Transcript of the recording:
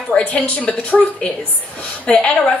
For attention, but the truth is that NRF.